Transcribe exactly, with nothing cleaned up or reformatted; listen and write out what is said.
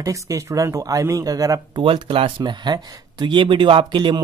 के स्टूडेंट हो, I mean अगर आप ट्वेल्थ क्लास में हैं तो ये वीडियो आपके लिए।